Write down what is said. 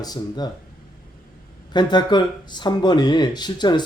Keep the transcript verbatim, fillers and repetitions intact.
않습니다. Pentacle 삼 번이 실전에서.